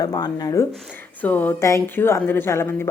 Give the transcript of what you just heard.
బాగున్నాడు. So thank you. అందరూ చాలామంది.